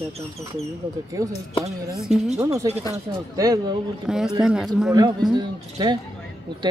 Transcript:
Ya tampoco yo, lo que quiero está, mira. Sí. Yo no sé qué están haciendo ustedes, porque ahí está la hermana. Problema, pues, usted.